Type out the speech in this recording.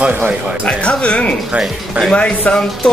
はいはいはい。多分、今井さんと。